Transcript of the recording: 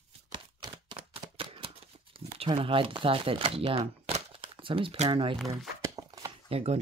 I'm trying to hide the fact that, yeah, somebody's paranoid here. Yeah, going